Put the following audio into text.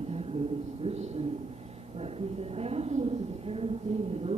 Talk about this Bridget lady. But he said, I often listen to Carolyn sing the